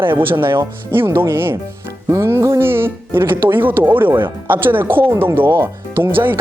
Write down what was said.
해보셨나요? 이 운동이 은근히 이렇게 또 이것도 어려워요. 앞전에 코어 운동도 동작이.